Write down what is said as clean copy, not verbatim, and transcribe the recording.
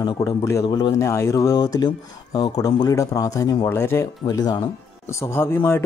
കുടംപുളി. അതുപോലെ തന്നെ ആയുർവേദത്തിലും കുടംപുളിയുടെ പ്രാധാന്യം വളരെ വലുതാണ്. സ്വാഭാവികമായിട്ടും.